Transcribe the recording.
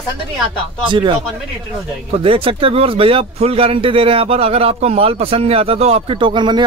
पसंद नहीं आता तो आपकी जी भैया, टोकन में रिटर्न हो जाएगी। तो देख सकते हैं व्यूअर्स, भैया फुल गारंटी दे रहे हैं यहाँ पर। अगर आपको माल पसंद नहीं आता तो आपकी टोकन मनी।